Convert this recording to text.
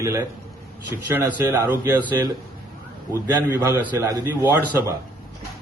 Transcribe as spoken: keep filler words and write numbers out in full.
आहे. शिक्षण असेल, आरोग्य असेल, उद्यान विभाग असेल, अगदी वॉर्ड सभा.